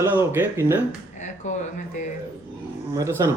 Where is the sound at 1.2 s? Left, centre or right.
Left.